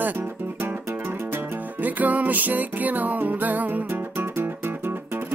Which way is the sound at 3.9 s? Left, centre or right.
Right.